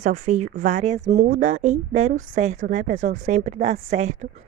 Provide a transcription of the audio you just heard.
Só fiz várias mudas e deram certo, né, pessoal? Sempre dá certo.